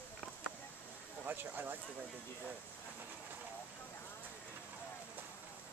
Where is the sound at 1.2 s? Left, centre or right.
Right.